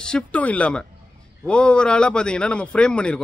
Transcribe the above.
ஷிஃப்ட்டும் இல்லாமல் ஓவராலாக பார்த்தீங்கன்னா நம்ம ஃப்ரேம் பண்ணியிருக்கோம்.